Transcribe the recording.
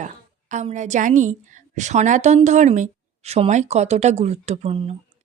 আমরা জানি সনাতন ধর্মে সময় কতটা গুরুত্বপূর্ণ।